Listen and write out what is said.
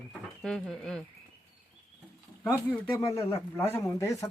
ಹ್ಮ್ ಹ್ಮ್ ಹ್ಮ್. Coffee ಟೈಮಲ್ಲೆಲ್ಲ blossom ಒಂದೇ.